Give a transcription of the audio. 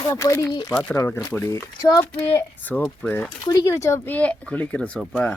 பொடி. பாத்திரம் விளக்குற பொடி. சோப்பு. சோப்பு. குளிக்கிற சோப்பு. குளிக்கிற சோப்பா?